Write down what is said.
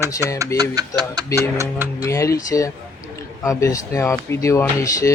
છે. બે વિયાણી છે. આ ભેંસને આપી દેવાની છે.